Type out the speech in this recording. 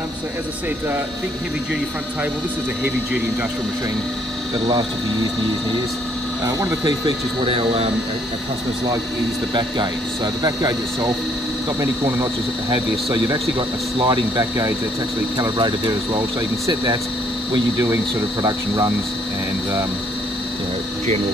So as I said, big heavy duty front table. This is a heavy duty industrial machine that'll last you for years and years and years. One of the key features what our customers like is the back gauge. So the back gauge itself, not many corner notches have this, so you've actually got a sliding back gauge that's actually calibrated there as well. So you can set that when you're doing sort of production runs and you know, general.